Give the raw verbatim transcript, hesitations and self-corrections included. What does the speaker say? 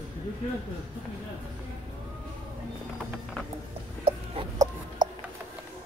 Si tú quieres, pues.